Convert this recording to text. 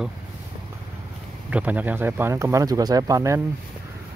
Udah banyak yang saya panen. Kemarin juga saya panen.